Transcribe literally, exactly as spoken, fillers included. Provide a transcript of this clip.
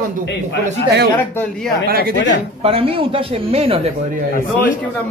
Con tu musculosita de crack todo el día. Para que te quede- para mí un talle menos le podría ir. No, es que una.